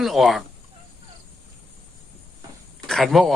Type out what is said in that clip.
ออก ขันว่า